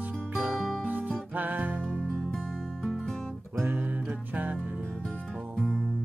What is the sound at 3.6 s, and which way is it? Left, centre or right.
Music, right.